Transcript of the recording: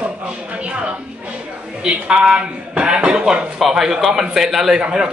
อีกอันนะที่ทุกคนขออภัยคือกล้องมันเซ็ตแล้วเลยทำให้เรา